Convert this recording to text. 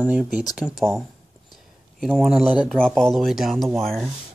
Of your beads can fall. You don't want to let it drop all the way down the wire.